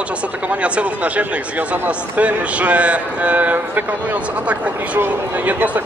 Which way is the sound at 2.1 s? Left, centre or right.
Right.